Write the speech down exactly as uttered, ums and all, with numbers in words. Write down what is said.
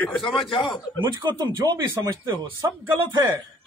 समझ जाओ। मुझको तुम जो भी समझते हो सब गलत है।